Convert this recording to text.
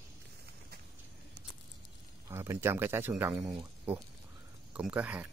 Bên trong cái trái xương rồng nha mọi người. Ồ, cũng có hạt.